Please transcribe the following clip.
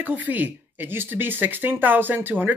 Fee. It used to be 16,200.